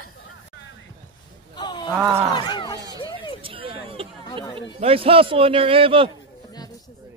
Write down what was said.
Ah. Nice hustle in there, Ava.